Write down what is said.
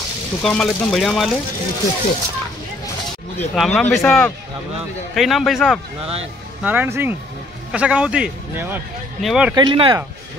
सूखा माल, एकदम बढ़िया माल है, 600। राम राम भाई साहब। राम राम। कई नाम भाई साहब? नारायण। नारायण सिंह। कसा गाँव थी? नेवड़। नेवड़। कई लेना आया?